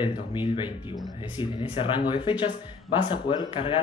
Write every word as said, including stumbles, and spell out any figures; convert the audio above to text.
Del dos mil veintiuno. Es decir, en ese rango de fechas vas a poder cargar.